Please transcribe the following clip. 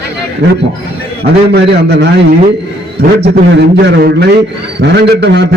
இருப்போம். அதே மாதிரி அந்த நாய் புரட்சி தலைவர் எம்ஜிஆர் அவர்களை தரங்கட்ட வார்த்தை.